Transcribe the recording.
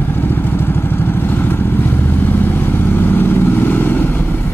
(no speech)